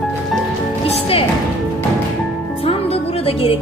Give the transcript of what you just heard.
İşte tam da burada gerekli.